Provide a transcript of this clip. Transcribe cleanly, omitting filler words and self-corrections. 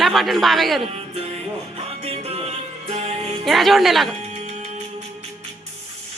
ఇలా పట్టండి బాబాయ్ గారు, ఇలా చూడండి ఇలాగ.